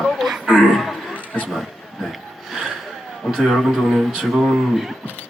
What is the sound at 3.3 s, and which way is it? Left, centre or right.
Speech, centre.